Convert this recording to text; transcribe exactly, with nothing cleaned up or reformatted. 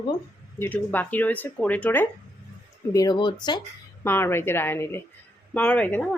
যেটুকু বাকি রয়েছে করে টোরে বেরোবো হচ্ছে মামার বাড়িতে রায়নিলে, মামার বাড়িতে না।